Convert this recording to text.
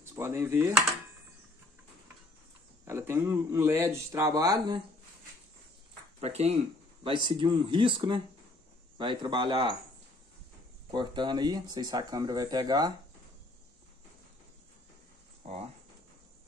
Vocês podem ver. Ela tem um LED de trabalho, né? Para quem vai seguir um risco, né? Vai trabalhar cortando aí. Não sei se a câmera vai pegar. Ó.